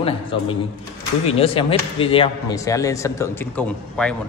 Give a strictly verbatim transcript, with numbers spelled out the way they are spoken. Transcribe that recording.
Này, rồi mình quý vị nhớ xem hết video, mình sẽ lên sân thượng trên cùng quay một.